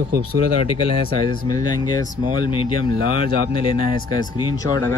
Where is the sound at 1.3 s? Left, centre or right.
Centre.